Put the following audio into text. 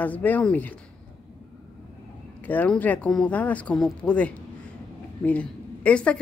Las veo, miren. Quedaron reacomodadas como pude. Miren, esta que